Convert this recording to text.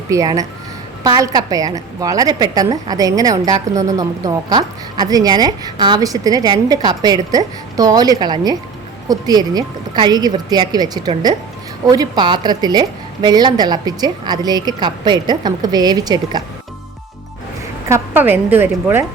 റെസിപ്പിയാണ് പാൽക്കപ്പയാണ്. വളരെ പെട്ടെന്ന് അതെങ്ങനെ ഉണ്ടാക്കുന്നതെന്ന് നമുക്ക് നോക്കാം. അതിന് ഞാൻ ആവശ്യത്തിന് 2 കപ്പ എടുത്ത് തോല് കളഞ്ഞ് കുത്തിയരിഞ്ഞ് കഴുകി വൃത്തിയാക്കി വെച്ചിട്ടുണ്ട്. ഒരു പാത്രത്തിൽ വെള്ളം തിളപ്പിച്ച് അതിലേക്ക് കപ്പയിട്ട് നമുക്ക് വേവിച്ചെടുക്കാം. കപ്പ വെന്ത് വരുമ്പോൾ